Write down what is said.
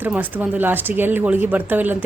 ಮಸ್ತ್ ಬಂದು ಲಾಸ್ಟಿಗೆ ಎಲ್ಲಿ ಹೋಳ್ಗೆ ಬರ್ತಾವಿಲ್ಲ ಅಂತ.